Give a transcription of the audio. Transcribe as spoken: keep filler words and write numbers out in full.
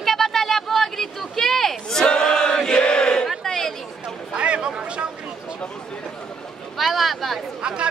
Quer batalha boa, grita o quê? Sangue! Mata ele. Aí, vamos puxar um grito. Vai lá, Base.